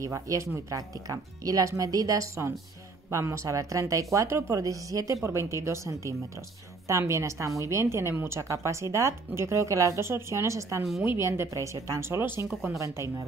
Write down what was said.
Y es muy práctica. Y las medidas son, vamos a ver, 34 por 17 por 22 centímetros. También está muy bien, tiene mucha capacidad. Yo creo que las dos opciones están muy bien de precio, tan solo 5,99.